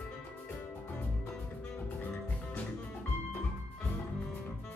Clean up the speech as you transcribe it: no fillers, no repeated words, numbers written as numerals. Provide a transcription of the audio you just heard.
(no speech)